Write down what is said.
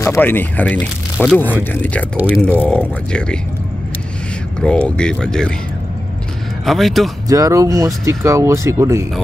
Apa ini hari ini? Waduh, jangan dijatuhin dong Pak Jerry. Grogi Pak Jerry. Apa itu? Jarum Mustika Wesi Kuning.